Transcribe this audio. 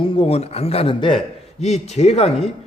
준공은 안 가는데 이 제강이